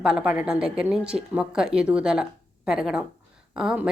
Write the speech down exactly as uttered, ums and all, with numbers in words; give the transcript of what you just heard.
బలపడడం దగ్గర నుంచి మొక్క ఎదుగుదల పెరగడం.